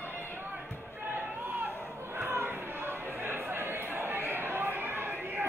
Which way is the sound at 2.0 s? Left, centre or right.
Right.